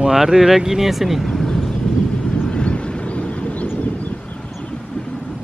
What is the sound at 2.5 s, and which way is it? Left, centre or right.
Vehicle, left.